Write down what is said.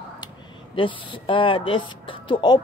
This to open.